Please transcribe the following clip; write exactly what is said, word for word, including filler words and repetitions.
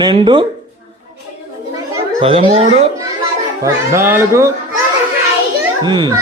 పన్నెండు, పదమూడు, పద్నాలుగు. ఉమ్.